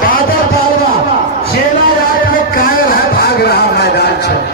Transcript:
बादल पालवा चेला रात में कायल है, भाग रहा मैदान छोड़।